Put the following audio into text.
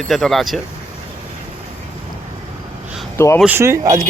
তারা আছে। তো অবশ্যই আজকে।